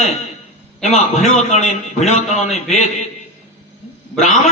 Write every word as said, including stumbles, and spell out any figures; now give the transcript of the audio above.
એમાં ભણ્યો તણી ભણ્યો તણો ભેદ બ્રાહ્મણ.